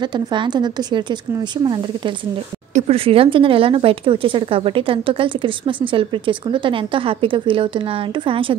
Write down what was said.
తన ఫ్యాన్స్ అందరితో షేర్ చేసుకున్న విషయం మనందరికీ తెలిసిందే. ఇప్పుడు శ్రీరామ్ చంద్ర ఎలానో బయటికి వచ్చేసాడు కాబట్టి తనతో కలిసి క్రిస్మస్ని సెలబ్రేట్ చేసుకుంటూ తను ఎంతో హ్యాపీగా ఫీల్ అవుతున్నా అంటూ ఫ్యాన్స్.